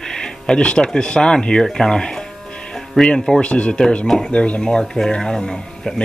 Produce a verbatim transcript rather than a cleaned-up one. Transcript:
I just stuck this sign here. It kind of reinforces that there's a mark, there's a mark there. I don't know if that